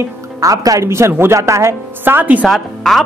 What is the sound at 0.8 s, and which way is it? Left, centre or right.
A woman's voice, right.